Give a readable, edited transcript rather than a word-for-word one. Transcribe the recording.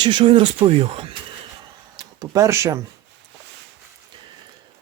Що він розповів? По-перше,